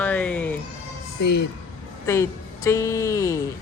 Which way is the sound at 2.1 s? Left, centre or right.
Centre.